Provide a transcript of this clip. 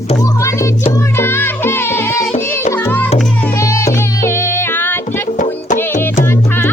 মোহন চূড়া হেরিল রে। আজ কুঞ্জে রাধা।